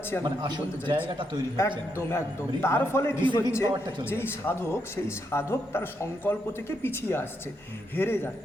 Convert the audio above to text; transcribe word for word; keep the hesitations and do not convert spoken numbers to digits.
মানে আসল জায়গাটা তৈরি হচ্ছে না। একদম একদম। তার ফলে কি হচ্ছে, যেই সাধক সেই সাধক তার সংকল্প থেকে পিছিয়ে আসছে, হেরে যাচ্ছে।